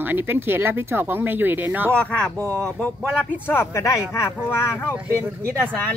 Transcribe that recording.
อันนี้เป็นเขตรับผิดชอบของแม่ยุ้ยเด้เนาะ บ่ค่ะ บ่รับผิดชอบก็ได้ค่ะ เพราะว่าเฮาเป็นจิตอาสา